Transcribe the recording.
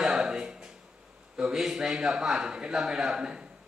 જવા દે તો 20 ભાગ્યા 5 એટલે કેટલા મળ્યા આપણે?